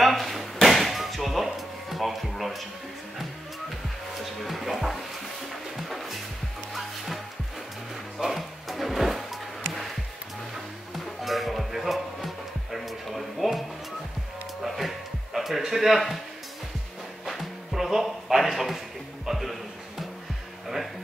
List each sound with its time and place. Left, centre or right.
0.0 s chop: centre
4.2 s music: centre
8.2 s music: centre
11.2 s music: centre
15.6 s speech: centre
17.2 s music: centre